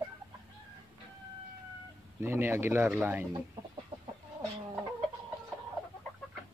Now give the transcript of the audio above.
Nene Aguilar line.